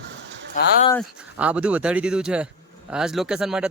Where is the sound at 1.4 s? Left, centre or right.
Centre.